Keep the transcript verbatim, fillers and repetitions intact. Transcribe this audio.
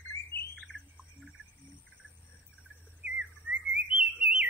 (no speech)